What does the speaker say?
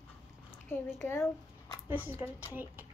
Here we go. This is going to take